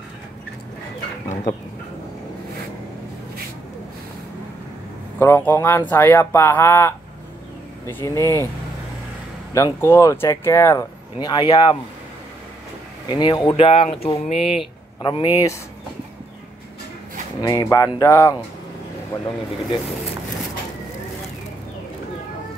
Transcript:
Mantap. Kerongkongan saya paha di sini. Dengkul, ceker, ini ayam. Ini udang, cumi, remis. Ini bandeng. Bandeng gede-gede tuh.